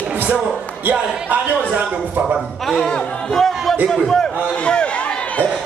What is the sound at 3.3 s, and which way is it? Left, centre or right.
Speech, centre.